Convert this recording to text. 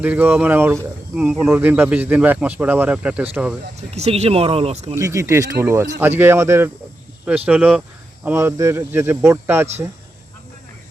দীর্ঘ মানে আমার 15 দিন বা 20 দিন বা এক মাস পরে আবার একটা টেস্ট হবে। কিসে কিসে মহড়া হলো আজকে? মানে কি কি টেস্ট হলো আজকে? আজকে আমাদের টেস্ট হলো আমাদের যে যে বোর্ডটা আছে।